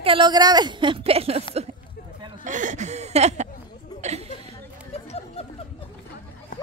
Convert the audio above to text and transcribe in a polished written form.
Que lo grabe. Pelo.